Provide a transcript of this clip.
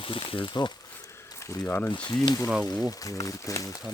그렇게 해서 우리 아는 지인분하고 이렇게 오늘 산.